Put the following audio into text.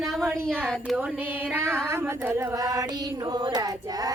નવણિયા દ્યોને Ram દલવાડીનો Raja.